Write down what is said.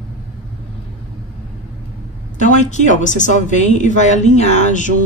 Então, aqui, ó, você só vem e vai alinhar junto.